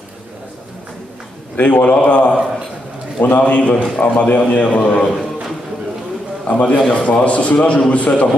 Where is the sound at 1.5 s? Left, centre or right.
Left.